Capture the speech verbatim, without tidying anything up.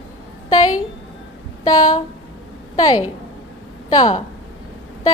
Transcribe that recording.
तै, त, तै, त।